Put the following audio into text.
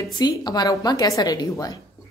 सी हमारा उपमा कैसा रेडी हुआ है।